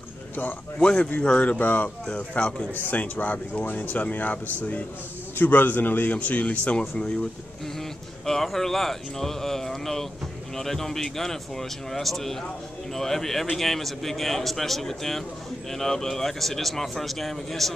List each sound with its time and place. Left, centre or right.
0.7 s speech: centre
1.2 s speech: left
1.6 s speech: left
2.1 s speech: left
8.3 s a man's voice: centre